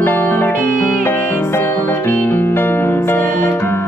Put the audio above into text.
ಕೂಡಿಸು ನಿನ್ ಸದಾ.